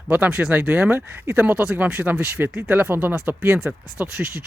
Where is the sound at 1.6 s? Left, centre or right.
Centre.